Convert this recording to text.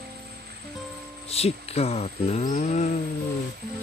Sikat. Nah.